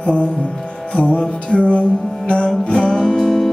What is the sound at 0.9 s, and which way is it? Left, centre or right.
Music, left.